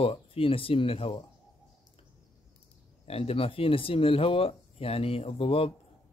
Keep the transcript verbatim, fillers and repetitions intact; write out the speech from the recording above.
في نسيم من الهواء. عندما في نسيم من الهواء يعني الضباب.